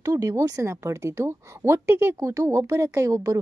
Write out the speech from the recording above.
Divorce ಅನ್ನ ಪಡೆದಿದ್ದು, ಒಟ್ಟಿಗೆ ಕೂತು ಒಬ್ಬರ ಕೈ ಒಬ್ಬರು.